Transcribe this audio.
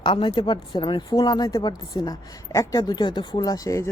আনাইতে পারতেছি না, মানে ফুল আনাইতে পারতেছি না। একটা দুটো হয়তো ফুল আসে। এই যে।